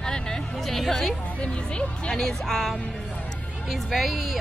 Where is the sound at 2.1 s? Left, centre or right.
Centre.